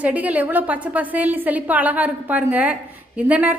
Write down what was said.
செடிகள் எவ்வளோ பச்சை பசேல்னு செழிப்பாக அழகாக இருக்குது பாருங்கள். இந்த நேரத்தில்.